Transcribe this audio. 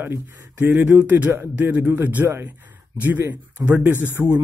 तेरे दिल ते जाए, तेरे दिल तक जाए, जीवे वड्डे से सूरमा।